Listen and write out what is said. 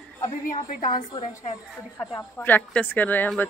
अभी भी यहाँ पे डांस हो रहा है शायद, तो दिखाते हैं आपको। प्रैक्टिस कर रहे हैं बच्चे।